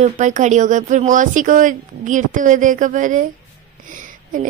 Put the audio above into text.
ऊपर खड़ी हो गई। फिर मौसी को गिरते हुए देखा मैंने।